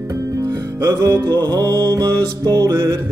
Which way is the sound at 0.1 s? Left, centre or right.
Right.